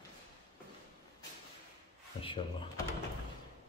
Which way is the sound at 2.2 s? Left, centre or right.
Centre.